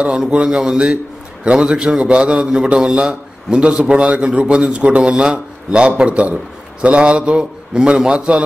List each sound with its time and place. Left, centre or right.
0.0 s a man's voice: centre